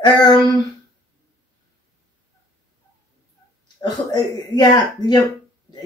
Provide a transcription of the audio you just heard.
Ja, je,